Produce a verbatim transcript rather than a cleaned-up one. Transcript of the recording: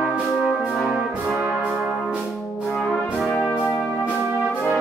(no speech)